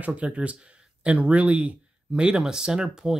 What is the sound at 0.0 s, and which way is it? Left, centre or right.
Speech, right.